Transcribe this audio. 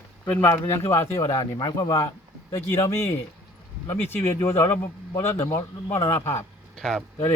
เป็นว่าเป็นหยังคือว่าเทวดานี่หมายความว่าแต่กี้เรามีชีวิตอยู่แต่เราบ่ทันได้มรณภาพ ครับ แต่